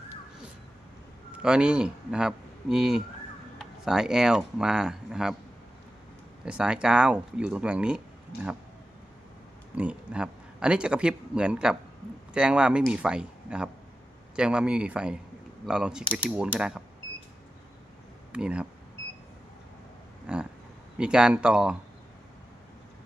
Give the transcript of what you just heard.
กรณีนะครับมี สาย L มานะครับ แต่สายกาวอยู่ตรงตำแหน่งนี้นะครับ นี่นะครับ อันนี้จะกระพริบเหมือนกับแจ้งว่าไม่มีไฟนะครับ แจ้งว่าไม่มีไฟ เราลองเช็คไปที่โวลต์ก็ได้ครับ นี่นะครับ มีการต่อ